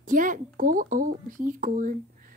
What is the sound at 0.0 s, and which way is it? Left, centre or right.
Speech, right.